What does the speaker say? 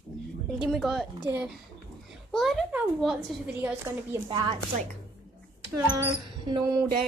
And then we got the, well, I don't know what this video is going to be about. It's like a normal day.